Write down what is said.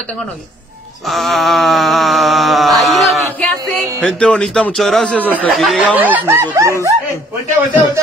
Tengo novio. Ah. Ahí lo dije así. Gente bonita, muchas gracias. Hasta aquí llegamos nosotros. Voltea, voltea, voltea.